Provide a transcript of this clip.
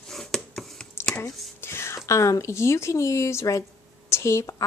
Okay. You can use red tape.